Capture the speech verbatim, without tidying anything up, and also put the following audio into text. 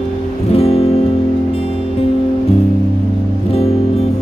(no speech)